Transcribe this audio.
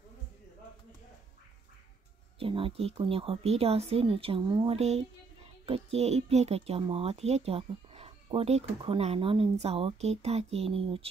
Cho nó chỉ cũng nhà khó bí đó xứ nữa chẳng mua đi có chia ít bia cái cho mỏ thiết cho qua đây của cô nào nó nên giàu cái ta chỉ nữa.